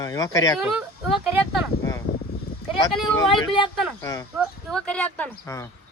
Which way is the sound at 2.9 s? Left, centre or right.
Centre.